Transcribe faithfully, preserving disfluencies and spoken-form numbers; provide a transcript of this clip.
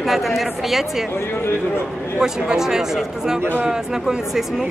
На этом мероприятии очень большая честь познакомиться и с внуком.